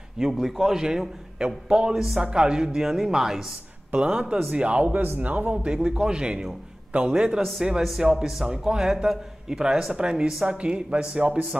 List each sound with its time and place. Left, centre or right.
0.2 s a man's voice: centre
2.0 s a man's voice: centre
3.9 s speech: centre
5.6 s a man's voice: centre
7.8 s speech: centre
8.5 s a man's voice: centre